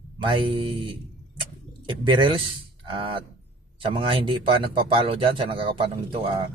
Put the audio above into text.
May FB Reels. At sa mga hindi pa nagpa-follow dyan, sa nakakapanood nito,